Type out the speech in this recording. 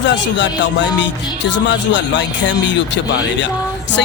ဆုကတောင်ပိုင်းမီပဉ္စမဆုကလွိုင်ခမ်းမီတို့ဖြစ်ပါတယ်ဗျ။